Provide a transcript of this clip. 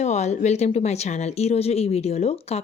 All welcome to my channel. ఈరోజు ఈ వీడియోలో.